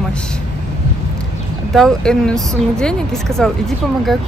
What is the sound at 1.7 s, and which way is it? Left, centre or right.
Speech, centre.